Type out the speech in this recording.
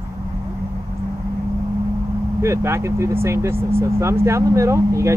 Good, back and through the same distance. So thumbs down the middle. You guys